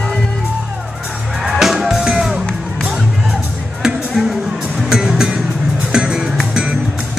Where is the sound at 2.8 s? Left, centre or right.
Centre.